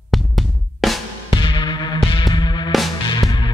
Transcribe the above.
(no speech)